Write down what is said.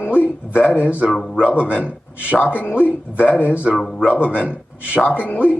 That is irrelevant. Shockingly, that is irrelevant. Shockingly,